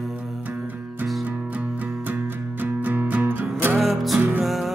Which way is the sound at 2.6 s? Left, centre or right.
Right.